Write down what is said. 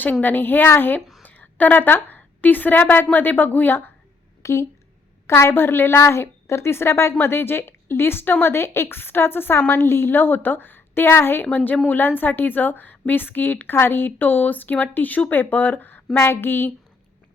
शेंगदाणे हे आहे. तर आता तिसऱ्या बॅगमध्ये बघूया की काय भरलेलं आहे. तर तिसऱ्या बॅगमध्ये जे लिस्टमध्ये एक्स्ट्राचं सामान लिहिलं होतं ते आहे, म्हणजे मुलांसाठीचं बिस्किट, खारी, टोस्ट किंवा टिश्यू पेपर, मॅगी.